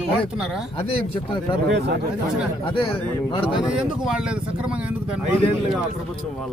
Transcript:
వాడుతున్నారా? అదే చెప్తున్నా ప్రాబ్లం. అదే. అది ఎందుకు వాడలేదు సక్రమంగా? ఎందుకు దాన్ని? 5 ఏళ్ళుగా ప్రభుత్వం వాళ్ళ.